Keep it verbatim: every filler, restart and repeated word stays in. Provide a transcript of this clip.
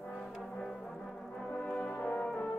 (no speech)